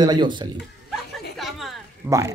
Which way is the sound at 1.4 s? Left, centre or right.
Centre.